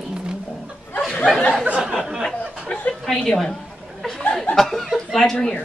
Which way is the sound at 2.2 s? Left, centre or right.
Centre.